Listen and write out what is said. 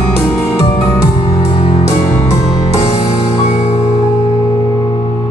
(no speech)